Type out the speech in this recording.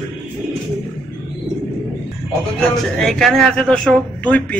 আচ্ছা, এখানে আছে দর্শক দুই পিস।